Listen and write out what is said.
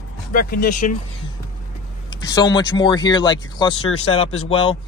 Recognition. So much more here, like your cluster setup as well.